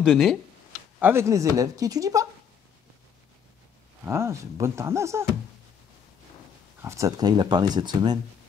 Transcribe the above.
Donné avec les élèves qui n'étudient pas. Ah, c'est une bonne tarna, ça. Rav Tzadka, il a parlé cette semaine.